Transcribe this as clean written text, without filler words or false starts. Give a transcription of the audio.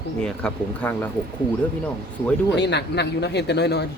เนี่ยครับผมข้างละ6คู่เด้อพี่น้องสวยด้วย นี่หนักหนักอยู่นะเห็นแต่น้อยๆ